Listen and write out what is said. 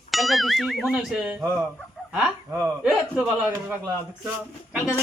কালকে দিছি মনে হইছে। হ্যাঁ। হ্যাঁ। হ্যাঁ। এ তো ভালো হয়ে গেছে পাগলা, দেখছো কালকে।